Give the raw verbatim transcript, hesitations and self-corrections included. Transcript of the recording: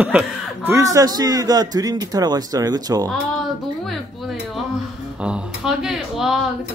브이스타 씨가 드림 기타라고 하셨잖아요, 그쵸? 아, 너무 예쁘네요. 아, 아. 가게, 와, 그쵸.